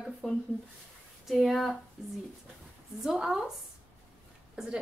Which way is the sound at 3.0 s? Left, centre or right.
Centre.